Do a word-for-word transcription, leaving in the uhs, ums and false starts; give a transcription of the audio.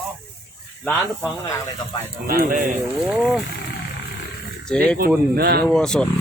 ร้านของอะไร เลยต่อไป นี่ เลย โอ้ เจ๊กุลเนื้อวัวสด